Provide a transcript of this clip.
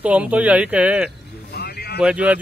तो हम तो यही कहे वह जो है।